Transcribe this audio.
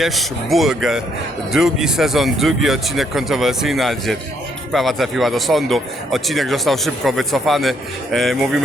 Jesz Burger. Drugi sezon, drugi odcinek kontrowersyjny, gdzie sprawa trafiła do sądu. Odcinek został szybko wycofany. Mówimy